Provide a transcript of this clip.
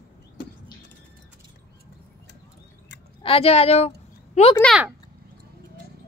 आ जाओ आ जाओ, रुक ना।